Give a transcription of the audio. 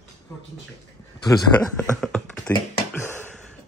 Protein shake. Protein.